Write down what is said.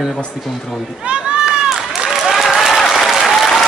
Nei vostri confronti.